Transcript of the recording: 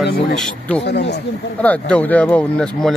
البوليس شدوه، راه داو دابا والناس.